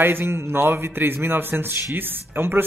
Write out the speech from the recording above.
Ryzen 9 3900X. É um